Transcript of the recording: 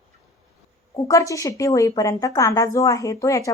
कुकरची शिट्टी होईपर्यंत कांदा जो आहे तो याच्या.